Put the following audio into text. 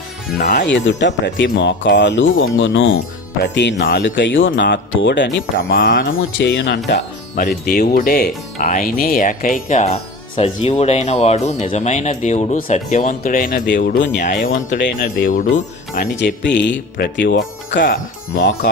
నా ఎదుట ప్రతి మోకాలు వంగును, ప్రతి నాలుకయు నా తోడని ప్రమాణము చేయునంట. మరి దేవుడే, ఆయనే ఏకైక సజీవుడైన వాడు, నిజమైన దేవుడు, సత్యవంతుడైన దేవుడు, న్యాయవంతుడైన దేవుడు అని చెప్పి ప్రతి ఒక్క మోకాలు.